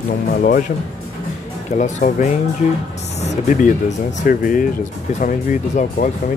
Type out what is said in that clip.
Numa loja que ela só vende bebidas, né? Cervejas, principalmente bebidas alcoólicas, também.